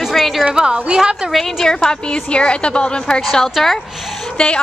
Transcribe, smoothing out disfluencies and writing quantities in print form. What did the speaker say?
Reindeer of all. We have the reindeer puppies here at the Baldwin Park Shelter. They